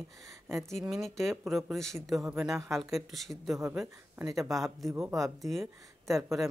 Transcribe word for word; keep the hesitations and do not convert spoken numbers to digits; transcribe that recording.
তিন মিনিটে পুরোপুরি সিদ্ধ হবে না, হালকা একটু সিদ্ধ হবে। মানে এটা ভাপ দিব, ভাপ দিয়ে তারপরে।